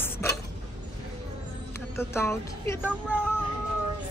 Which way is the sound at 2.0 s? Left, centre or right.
Centre.